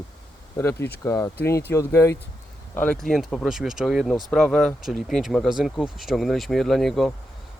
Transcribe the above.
Repliczka Trinity od Gate, ale klient poprosił jeszcze o jedną sprawę, czyli 5 magazynków. Ściągnęliśmy je dla niego.